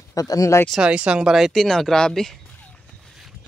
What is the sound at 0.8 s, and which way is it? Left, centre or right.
Speech, centre.